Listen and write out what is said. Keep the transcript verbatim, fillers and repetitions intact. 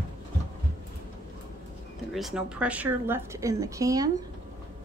There is no pressure left in the can.